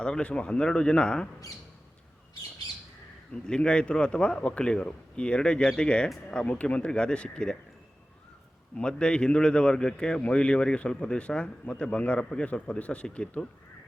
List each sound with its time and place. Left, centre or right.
0.0 s speech: centre
3.3 s speech: centre
8.7 s speech: centre